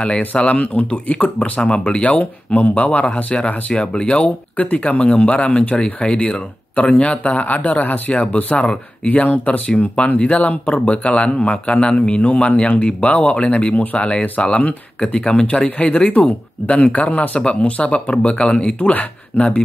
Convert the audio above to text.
alaihissalam untuk ikut bersama beliau membawa rahasia-rahasia beliau ketika mengembara mencari Khidir. Ternyata ada rahasia besar yang tersimpan di dalam perbekalan makanan minuman yang dibawa oleh Nabi Musa alaihissalam ketika mencari Khidir itu. Dan karena sebab musabab perbekalan itulah Nabi